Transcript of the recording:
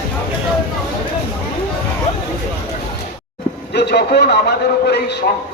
যে যখন আমাদের উপর এই